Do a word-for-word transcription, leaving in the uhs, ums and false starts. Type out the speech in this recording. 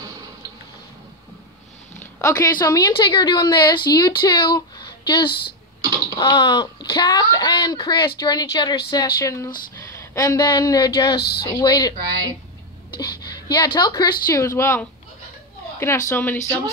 Okay, so me and Tigger are doing this. You two just, uh, Cap and Chris join each other's sessions, and then uh, just wait. Subscribe. Yeah, tell Chris too as well. Gonna have so many subs.